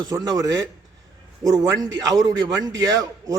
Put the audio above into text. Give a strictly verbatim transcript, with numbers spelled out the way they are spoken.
சொன்னவர் ஒரு வண்டி, அவருடைய வண்டியை ஒரு.